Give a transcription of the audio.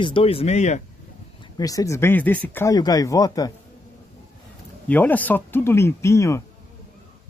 26 Mercedes-Benz desse Caio Gaivota. E olha só, tudo limpinho.